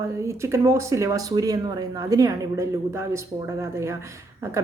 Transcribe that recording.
ഈ ചിക്കൻ ബോക്സിലെ വസൂരി എന്ന് പറയുന്ന അതിനെയാണ് ഇവിടെ ലൂത വിസ്ഫോടകതയ.